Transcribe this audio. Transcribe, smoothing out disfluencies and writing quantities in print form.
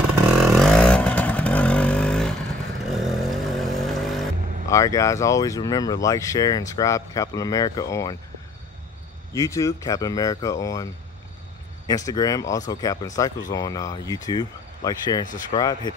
All right, guys, always remember, like, share, and subscribe. Kaplan America on YouTube, Kaplan America on Instagram, also Kaplan Cycles on YouTube. Like, share, and subscribe. Hit